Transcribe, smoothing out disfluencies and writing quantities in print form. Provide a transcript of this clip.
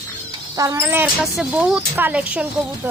তার মানে এর কাছে বহুত কালেকশন কবুতর।